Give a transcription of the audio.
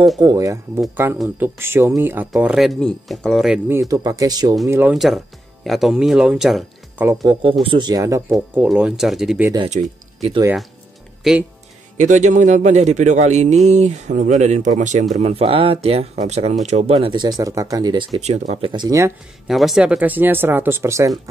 Poco ya, bukan untuk Xiaomi atau Redmi ya. Kalau Redmi itu pakai Xiaomi Launcher ya, atau Mi Launcher. Kalau Poco khusus ya, ada Poco Launcher, jadi beda cuy, gitu ya. Oke, itu aja mungkin teman-teman ya di video kali ini. Mudah-mudahan ada informasi yang bermanfaat ya. Kalau misalkan mau coba, nanti saya sertakan di deskripsi untuk aplikasinya. Yang pasti aplikasinya 100%